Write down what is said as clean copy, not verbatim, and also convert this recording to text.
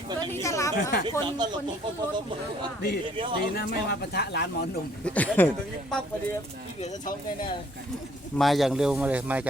เพื่อที่จะรับคนที่ขึ้นรถของเขาอะ ดีดีนะไม่มาปะทะร้านหมอหนุ่ม ตรงนี้ปั๊บพอดีพี่เดี๋ยวจะช็อกแน่ๆ มาอย่างเร็วมาเลยมาจาก